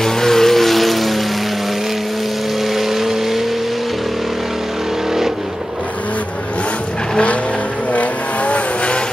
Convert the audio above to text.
(no speech)